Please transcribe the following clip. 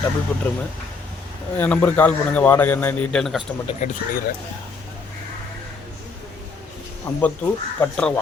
Double bedroom. என் நம்பருக்கு கால் பண்ணுங்கள். வாடகை என்ன டீட்டெயில்னு கஸ்டமர்கிட்ட கேட்டு சொல்லிடுறேன். அம்பத்தூர் பட்டரவாக்கம்.